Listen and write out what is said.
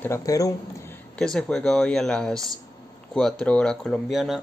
Contra Perú, que se juega hoy a las 4 horas colombiana,